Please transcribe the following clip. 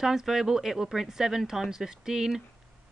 Times variable, it will print 7 times 15.